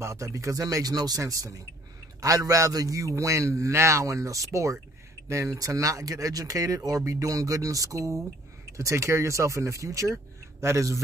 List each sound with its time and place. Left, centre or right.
0.0 s a man's voice: right
1.2 s a man's voice: right